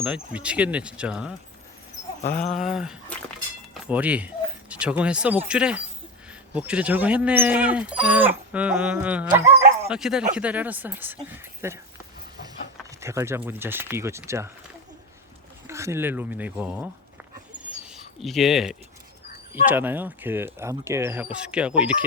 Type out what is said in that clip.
나 미치겠네 진짜. 아, 머리 적응했어? 목줄에? 목줄에 적응했네. 아, 기다려 기다려. 알았어 알았어, 기다려. 대갈장군 이 자식이 이거 진짜 큰일 낼 놈이네 이거. 이게 있잖아요. 그 암깨하고 숫게하고 이렇게.